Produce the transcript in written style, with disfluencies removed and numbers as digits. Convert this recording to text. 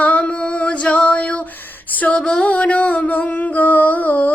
জয় শ্রবণ মঙ্গল।